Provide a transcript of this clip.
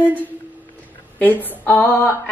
It's all